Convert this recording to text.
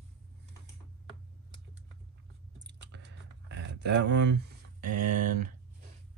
Add that one, and